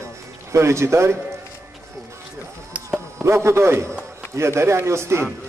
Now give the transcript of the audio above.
Felicitări! Locul 2, Iederean Iustin.